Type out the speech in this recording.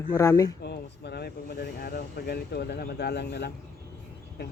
Marami. Oo, mas marami pag madaling araw. Pag ganito, wala na, madalang na lang.